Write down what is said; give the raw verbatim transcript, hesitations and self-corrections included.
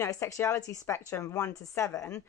know, sexuality spectrum one to seven.